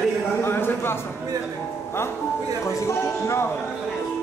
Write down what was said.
A ver qué pasa. Cuídate. ¿Ah? Cuídate. ¿Consigo? No.